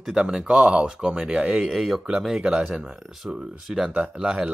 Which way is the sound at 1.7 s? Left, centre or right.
Centre.